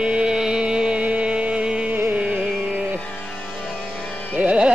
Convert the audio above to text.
(no speech)